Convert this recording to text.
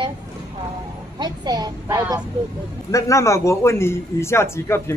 Headset, wireless Bluetooth。那么我问你以下几个品。